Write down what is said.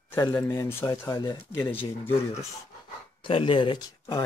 Tellenmeye müsait hale geleceğini görüyoruz. Telleyerek.